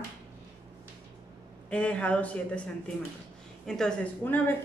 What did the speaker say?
He dejado 7 centímetros. Entonces, una vez